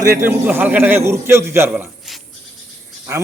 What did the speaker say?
রেটের মতন হালকা টাকায় গরু কেউ দিতে পারবে না।